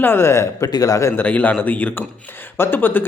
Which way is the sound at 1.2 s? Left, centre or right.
Left.